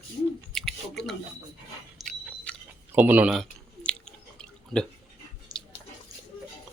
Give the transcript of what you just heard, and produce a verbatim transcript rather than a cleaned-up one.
కొబ్బరి నూనె. కొబ్బరి నూనె.